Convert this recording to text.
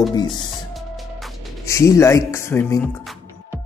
Hobbies. She likes swimming.